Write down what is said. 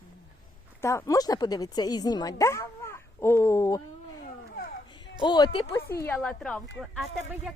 Та можна подивитися і знімати, да? О, ти посіяла травку, а тебе як?